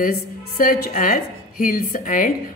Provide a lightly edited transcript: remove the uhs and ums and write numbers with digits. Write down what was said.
Such as hills and